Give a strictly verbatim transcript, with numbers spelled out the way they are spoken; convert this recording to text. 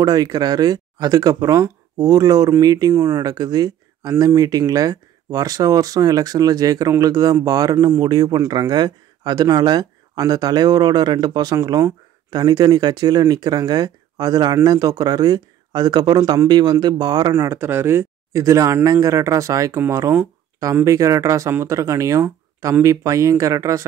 மூட வைக்கிறாரு. அதுக்கப்புறம் ஊரில் ஒரு மீட்டிங் ஒன்று நடக்குது. அந்த மீட்டிங்கில் வருஷ வருஷம் எலெக்ஷனில் ஜெயிக்கிறவங்களுக்கு தான் பாருன்னு முடிவு பண்ணுறாங்க. அதனால அந்த தலைவரோட ரெண்டு பசங்களும் தனித்தனி கட்சியில் நிற்கிறாங்க. அதில் அண்ணன் தோக்குறாரு. அதுக்கப்புறம் தம்பி வந்து பாரை நடத்துகிறாரு. இதில் அண்ணன் கேரக்டராக சாய்குமாரும், தம்பி கேரக்டராக சமுத்திரக்கனியும், தம்பி பையன் கேரக்டராக.